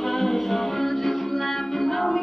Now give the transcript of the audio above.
We'll just laugh.